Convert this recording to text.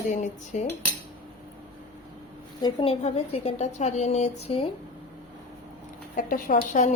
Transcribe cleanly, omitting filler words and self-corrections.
ছাড়িয়ে নিচ্ছি। দেখুন, এভাবে চিকেনটা ছাড়িয়ে নিয়েছি। একটা শসা।